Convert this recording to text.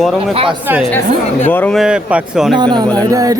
গরমে পাকছে, গরমে পাকছে অনেকজন বলে।